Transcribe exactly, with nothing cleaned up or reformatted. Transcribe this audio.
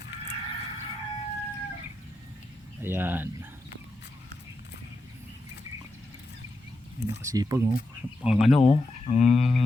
Ayan. Ay, nakasipag oh. Ang ano oh, ang.